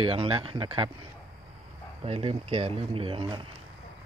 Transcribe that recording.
ลืองแล้วนะครับ ใบเริ่มแก่เริ่มเหลืองแล้ว